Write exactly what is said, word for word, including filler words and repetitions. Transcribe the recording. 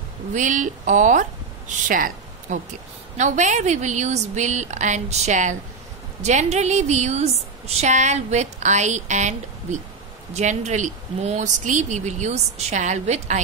Will or shall. Okay. Now where we will use will and shall? Generally we use shall with I and we. Generally, mostly we will use shall with I.